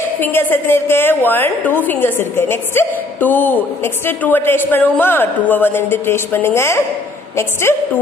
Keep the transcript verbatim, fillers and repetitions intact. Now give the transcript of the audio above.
Fingers எத்தனை இருக்கு? One two fingers இருக்கு. Next two, next டூவை ட்ரேஸ் பண்ணுவோமா? டூவை வந்து ட்ரேஸ் பண்ணுங்க. Next two.